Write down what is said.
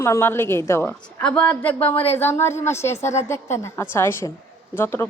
আমার মার লেগেই দেওয়া। আবার দেখবা আমার এই জানুয়ারি মাসে, এছাড়া দেখতে না। আচ্ছা আইসেন, যতটুকু।